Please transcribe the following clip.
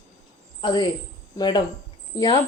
അതെ മാഡം, ഞാൻ.